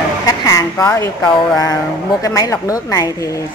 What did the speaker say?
Khách hàng có yêu cầu mua cái máy lọc nước này thì.